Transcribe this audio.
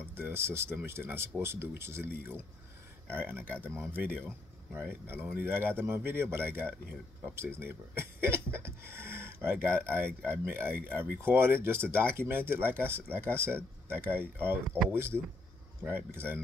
The system, which they're not supposed to do, which is illegal. All right, and I got them on video. Right, not only did I got them on video, but I got upstairs neighbor. I recorded just to document it, like I said, like I always do, right? Because I